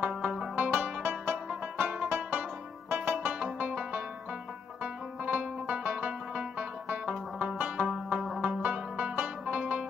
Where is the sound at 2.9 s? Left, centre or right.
Right.